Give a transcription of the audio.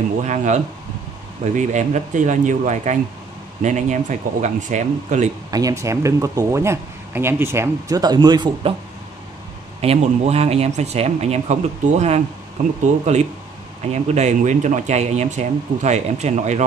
Mua hàng hơn, bởi vì em rất chi là nhiều loại cành nên anh em phải cố gắng xem clip. Anh em xem đừng có tua nhá, anh em chỉ xem chưa tới 10 phút đâu. Anh em muốn mua hàng anh em phải xem, anh em không được tua hàng, không được tua clip. Anh em cứ để nguyên cho nó chạy, anh em xem cụ thể em sẽ nói rõ.